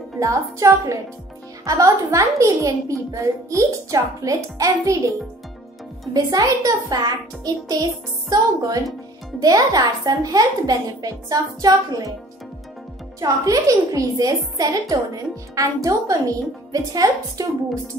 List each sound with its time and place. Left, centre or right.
0.2 s a child's voice: right
6.1 s a child's voice: right
13.2 s a child's voice: right